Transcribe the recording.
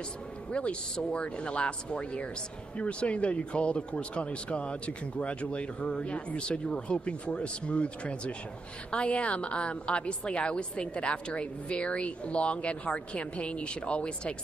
Really soared in the last 4 years. You were saying that you called, of course, Connie Scott to congratulate her. Yes. You said you were hoping for a smooth transition. I am. Obviously, I always think that after a very long and hard campaign, you should always take